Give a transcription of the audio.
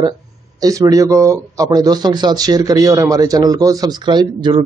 इस वीडियो को अपने दोस्तों के साथ शेयर करिए और हमारे चैनल को सब्सक्राइब जरूर।